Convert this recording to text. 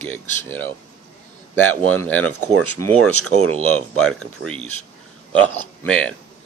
Gigs, you know. That one, and of course, Morse Code of Love by the Capris. Oh, man.